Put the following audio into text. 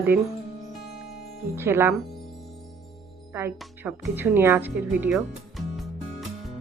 দিন কি খেলাম, তাই সব কিছু নিয়ে আজকের ভিডিও।